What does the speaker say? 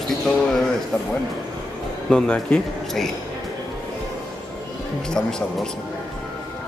Sí, todo debe de estar bueno. ¿Dónde? ¿Aquí? Sí. Está muy sabroso.